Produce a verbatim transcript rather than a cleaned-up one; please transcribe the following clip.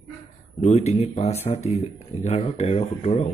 দুই তিনি পাঁচ সাত এঘাৰ তেৰ সোতৰ।